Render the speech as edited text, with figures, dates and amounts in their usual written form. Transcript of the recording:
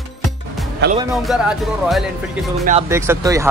Hello भाई, मैं ओमकार आ चुका हूँ रॉयल एनफील्ड के शोरूम में। आप देख सकते हो यहाँ।